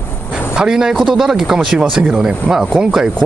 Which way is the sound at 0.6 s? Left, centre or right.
Centre.